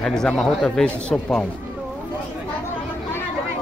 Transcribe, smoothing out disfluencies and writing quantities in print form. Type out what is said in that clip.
Realizar uma outra vez o sopão.